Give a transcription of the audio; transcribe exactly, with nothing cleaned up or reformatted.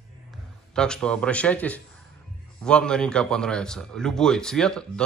Так что обращайтесь, вам наверняка понравится. Любой цвет.